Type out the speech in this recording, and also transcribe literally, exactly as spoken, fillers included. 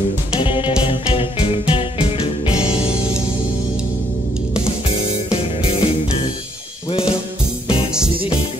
Well, New York City.